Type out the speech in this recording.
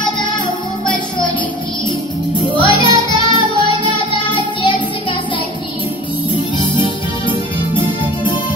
Да, у большой реки. Ой, да-да, детцы казаки.